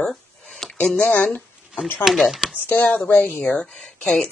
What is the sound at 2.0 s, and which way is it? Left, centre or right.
Speech, centre.